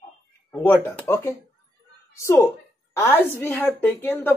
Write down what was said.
water. Okay, so as we have taken the